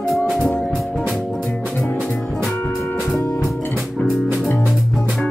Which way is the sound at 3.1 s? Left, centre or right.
Left.